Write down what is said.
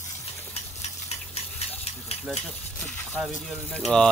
ثلاثة التقابي ديال الماء.